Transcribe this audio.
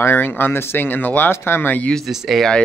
Wiring on this thing, and the last time I used this AI